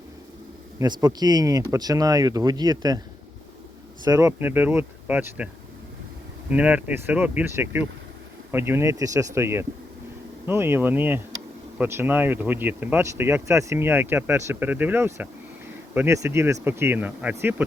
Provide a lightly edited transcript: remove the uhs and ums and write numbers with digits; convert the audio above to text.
Неспокійні, починають гудіти. Сироп не беруть, бачите, інвертний сироп більше як пів годівниці ще стоїть. Ну і вони починають гудіти. Бачите, як ця сім'я, як я перше передивлявся, вони сиділи спокійно, а ці